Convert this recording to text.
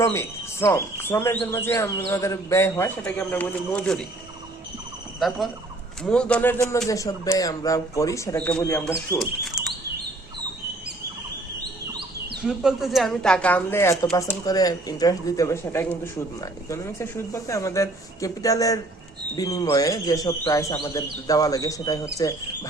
শ্রমিক, শ্রমের জন্য যে আমাদের ব্যয় হয় সেটাকে আমরা বলি মজুরি। তারপর মূলধনের জন্য যেসব ব্যয় আমরা করি সেটাকে বলি আমরা সুদ। সুদ বলতে যে আমি টাকা আনলে এত পার্সেন্ট করে ইন্টারেস্ট দিতে হবে সেটা কিন্তু সুদ না। ইকোনমিক্সের সুদ বলতে আমাদের ক্যাপিটালের বিনিময়ে যেসব প্রাইস আমাদের দেওয়া লাগে সেটাই হচ্ছে।